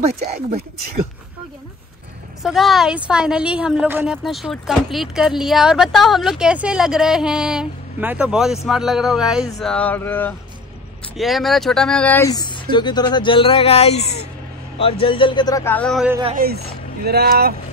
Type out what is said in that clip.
बच्चा एक बच्ची को। हो गया ना? So guys finally हम लोगों ने अपना शूट कंप्लीट कर लिया। और बताओ हम लोग कैसे लग रहे हैं? मैं तो बहुत स्मार्ट लग रहा हूँ गाइस। और ये है मेरा छोटा मैं गाइस, जो कि थोड़ा सा जल रहा है गाइस, और जल जल के थोड़ा काला हो गया गाइस। इधर आओ।